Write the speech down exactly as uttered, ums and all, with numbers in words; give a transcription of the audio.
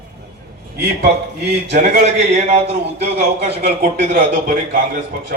ಈ ಪಕ್ ಈ ಜನಗಳಿಗೆ ಏನಾದ್ರೂ ಉದ್ಯೋಗ ಅವಕಾಶಗಳು ಕೊಟ್ಟಿದ್ರೆ ಅದು ಬರೀ ಕಾಂಗ್ರೆಸ್ ಪಕ್ಷ.